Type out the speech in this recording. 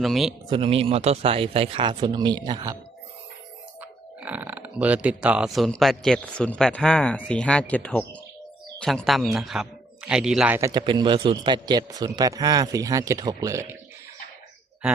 นามิซูนามิมอเตอร์ไซค์ไซคาซูนามินะครับ เบอร์ติดต่อ 0870854576 ช่างตั้มนะครับ ID Line ก็จะเป็นเบอร์ 0870854576 เลย